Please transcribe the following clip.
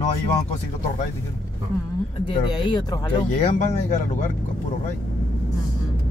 No, ahí van a conseguir otro ride, dijeron. Desde ahí otro jalón. Que llegan, van a llegar al lugar con puro ride.